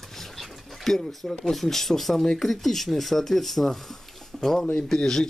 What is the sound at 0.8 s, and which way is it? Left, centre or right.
Speech, centre.